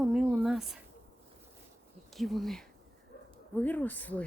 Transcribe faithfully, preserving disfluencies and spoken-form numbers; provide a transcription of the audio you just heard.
Вони у нас, які вони виросли.